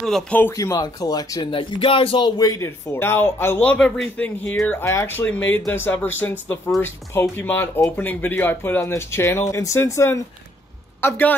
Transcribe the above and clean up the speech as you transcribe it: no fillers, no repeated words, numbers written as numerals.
For the Pokemon collection that you guys all waited for. Now, I love everything here. I actually made this ever since the first Pokemon opening video I put on this channel. And since then, I've gotten